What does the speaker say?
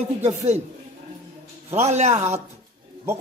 Ku gafeen, raalli ahaato.